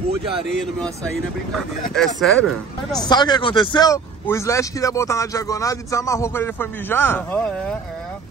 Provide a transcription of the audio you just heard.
De areia no meu açaí não é brincadeira. É sério? Sabe o que aconteceu? O Slash queria botar na diagonal e desamarrou quando ele foi mijar. Aham, é.